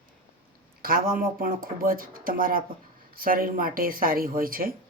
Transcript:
ખાવામાં પણ ખૂબ જ તમારા શરીર માટે સારી હોય છે.